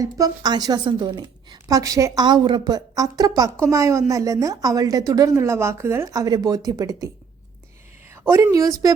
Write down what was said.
അല്പം ആശ്വാസം തോന്നി. പക്ഷേ ആ ഉറപ്പ് അത്ര പക്വമായ ഒന്നല്ലെന്ന് അവളുടെ തുടർന്നുള്ള വാക്കുകൾ അവരെ ബോധ്യപ്പെടുത്തി. ഒരു ന്യൂസ്.